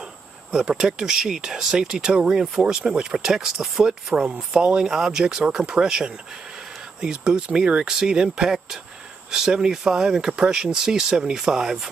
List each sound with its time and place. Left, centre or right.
0.5 s speech: centre
2.6 s speech: right